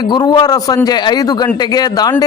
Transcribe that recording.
ಗುರುವಾರ ಸಂಜೆ 5 ಗಂಟೆಗೆ.